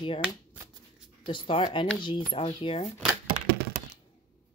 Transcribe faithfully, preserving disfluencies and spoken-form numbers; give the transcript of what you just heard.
Here. The star energies out here.